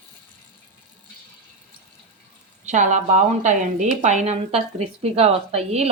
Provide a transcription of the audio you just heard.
చాలా బాగుంటాయండి. పైన అంతా క్రిస్పీగా వస్తాయి.